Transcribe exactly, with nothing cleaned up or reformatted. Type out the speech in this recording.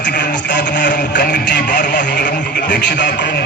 ഉസ്താദുമാരും committee ഭാരവാഹികളും രക്ഷിതാക്കളും.